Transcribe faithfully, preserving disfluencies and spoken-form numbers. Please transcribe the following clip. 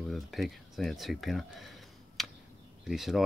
With a peg. It's only a two pinner. But he said,